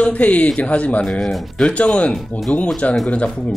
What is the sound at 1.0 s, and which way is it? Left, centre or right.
Speech, centre.